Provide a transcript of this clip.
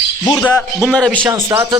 Burada bunlara bir şans daha.